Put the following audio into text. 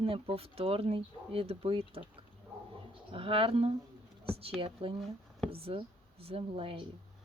Неповторний відбиток. Гарно зчеплення з землею.